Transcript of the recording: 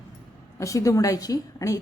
अशी दुमडायची आणि.